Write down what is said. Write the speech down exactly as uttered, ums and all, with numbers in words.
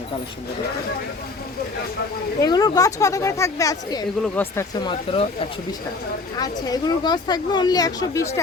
কালেকশনটা দেখেন। এগুলোর গজ কত করে থাকবে আজকে? এগুলো গজ থাকছে মাত্র একশো বিশ টাকা। আচ্ছা, এগুলোর গজ থাকবে অনলি একশো বিশ।